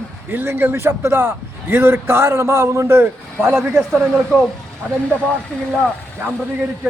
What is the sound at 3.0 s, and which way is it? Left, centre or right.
Speech, right.